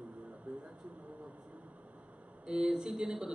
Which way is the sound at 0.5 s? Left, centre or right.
Right.